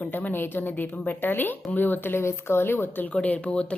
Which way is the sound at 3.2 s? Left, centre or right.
Left.